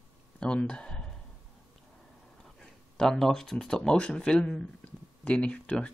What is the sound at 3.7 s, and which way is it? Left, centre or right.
Speech, centre.